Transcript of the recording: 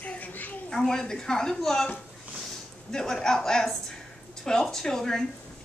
I wanted the kind of love that would outlast 12 children.